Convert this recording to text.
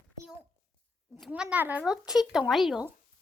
동화나라로 출동 완료.